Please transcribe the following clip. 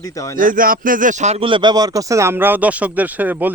দিতে হয় না। এই যে আপনি যে সারগুলো ব্যবহার করছেন, আমরাও দর্শকদের বলি।